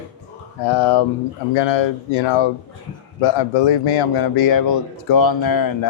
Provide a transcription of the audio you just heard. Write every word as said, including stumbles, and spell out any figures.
Um, I'm gonna, you know, but uh, believe me, I'm gonna be able to go on there and.